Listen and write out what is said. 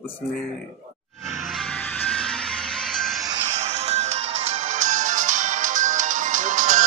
उसमें।